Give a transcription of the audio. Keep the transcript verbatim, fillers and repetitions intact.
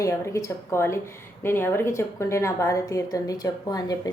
ఎవరికి చెప్పుకోవాలి? నేను ఎవరికి చెప్పుకుంటే నా బాధ తీరుతుంది చెప్పు అని చెప్పేసి.